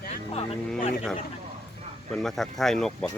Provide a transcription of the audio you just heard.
ครับเพิ่นมาทักทายนกบ่